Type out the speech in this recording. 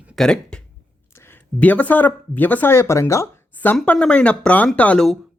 Correct. వ్యవసాయ పరంగా సంపన్నమైన ప్రాంతాలు.